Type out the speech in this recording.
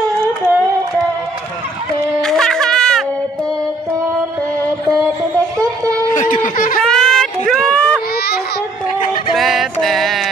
Aduh. Tete.